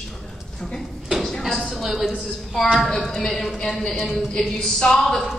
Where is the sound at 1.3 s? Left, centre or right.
Centre.